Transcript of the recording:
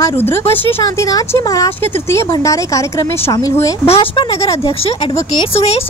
महारुद्र व श्री शांतिनाथ जी महाराज के तृतीय भंडारे कार्यक्रम में शामिल हुए। भाजपा नगर अध्यक्ष एडवोकेट सुरेश